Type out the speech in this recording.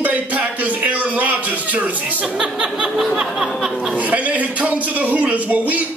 Bay Packers Aaron Rodgers jerseys. And they had come to the Hooters where we